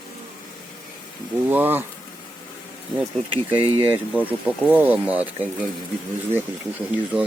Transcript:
Була. Ну, тут кілька яєць, бачу, поклала матка, вже відвезли, тому що гніздо.